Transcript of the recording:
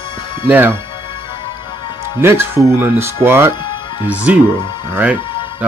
Now, next fool in the squad is Zero. All right.